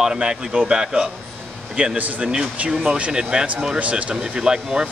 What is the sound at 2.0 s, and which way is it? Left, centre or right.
Speech, right.